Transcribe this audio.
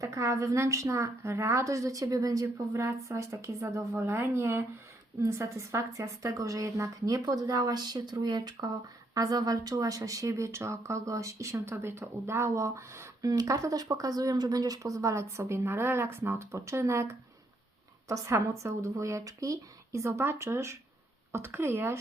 Taka wewnętrzna radość do Ciebie będzie powracać, takie zadowolenie, satysfakcja z tego, że jednak nie poddałaś się, trójeczko, a zawalczyłaś o siebie czy o kogoś i się Tobie to udało. Karty też pokazują, że będziesz pozwalać sobie na relaks, na odpoczynek. To samo co u dwójeczki i zobaczysz, odkryjesz,